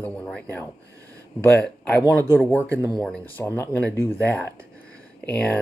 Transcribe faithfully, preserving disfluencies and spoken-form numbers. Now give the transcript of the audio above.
One right now. But I want to go to work in the morning, so I'm not gonna do that. And